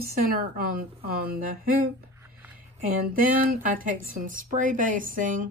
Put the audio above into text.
Center on the hoop, and then I take some spray basing.